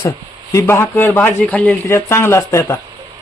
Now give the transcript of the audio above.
ही भाकर भाजी खाल्लेली त्याच्यात चांगलं असतं आता.